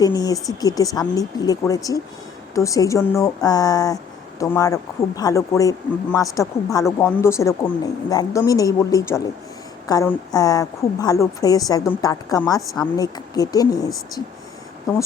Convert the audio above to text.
নিয়ে এসেছি, কেটে সামনেই পিলে করেছি। তো সেই জন্য তোমার খুব ভালো করে মাছটা খুব ভালো, গন্ধ সেরকম নেই, একদমই নেই বললেই চলে। কারণ খুব ভালো ফ্রেশ একদম টাটকা মাছ সামনে কেটে নিয়ে এসেছি। তো।